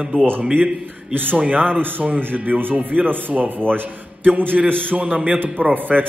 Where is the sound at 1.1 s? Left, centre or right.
Right.